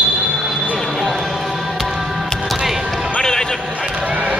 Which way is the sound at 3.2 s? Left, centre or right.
Centre.